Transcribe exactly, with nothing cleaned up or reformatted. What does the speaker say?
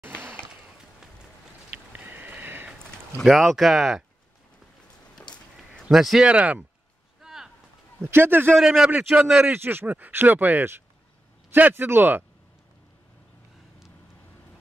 Галка! На сером! Че ты все время облегченной рысью шлепаешь? Сядь в седло!